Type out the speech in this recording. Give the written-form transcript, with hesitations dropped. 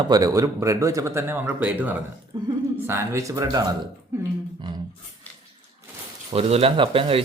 പോരെ, ഒരു ബ്രെഡ് വെച്ചപ്പോൾ തന്നെ നമ്മുടെ പ്ലേറ്റ് നിറഞ്ഞു. സാൻഡ്വിച്ച് ബ്രെഡാണത്. ഒരു തുലാം കപ്പയും.